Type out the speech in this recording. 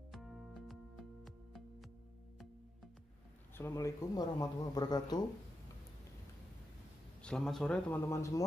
Assalamualaikum warahmatullahi wabarakatuh. Selamat sore teman-teman semua.